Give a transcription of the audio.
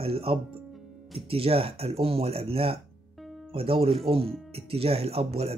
الأب اتجاه الأم والأبناء، ودور الأم اتجاه الأب والأبناء.